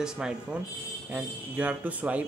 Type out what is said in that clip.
Smartphone and you have to swipe.